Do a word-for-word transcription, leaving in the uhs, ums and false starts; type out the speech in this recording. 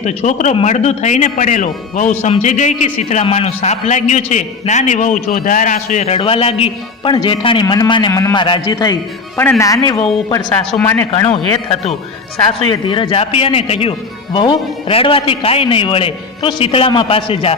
તો છોકરો મળદું થઈને પડેલો. વહુ સમજી ગઈ કે શીતળામાનો સાપ લાગ્યો છે. નાની વહુ જોધાર આંસુએ રડવા લાગી, પણ જેઠાણી મનમાં ને મનમાં રાજી થઈ. પણ નાની વહુ ઉપર સાસુમાને ઘણું હેત હતું. સાસુએ ધીરજ આપી અને કહ્યું, વહુ, રડવાથી કાંઈ નહીં વળે, તો શીતળામા પાસે જા.